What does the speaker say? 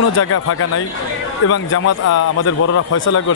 কোনো জায়গা ফাঁকা নাই এবং জামাত আমাদের বড়রা ফয়সালা করছে।